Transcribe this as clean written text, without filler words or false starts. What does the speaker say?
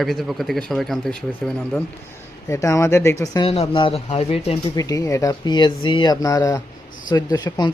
হাইব্রিডের পক্ষ থেকে সবাইকে আন্তরিক শুভেচ্ছা অভিনন্দন। এটা আমাদের দেখতেছেন আপনার হাইব্রিড এমপিপিটি, এটা পিএসজি আপনার 1450।